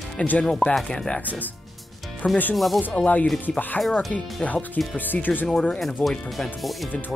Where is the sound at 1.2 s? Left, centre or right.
Left.